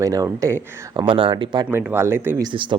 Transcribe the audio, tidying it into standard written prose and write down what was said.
ఉంటే మన డిపార్ట్మెంట్ వాళ్ళైతే వీసీస్తో.